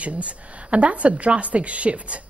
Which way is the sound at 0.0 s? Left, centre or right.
Right.